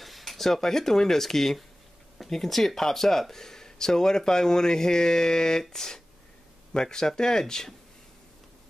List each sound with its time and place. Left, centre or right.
0.0 s speech: centre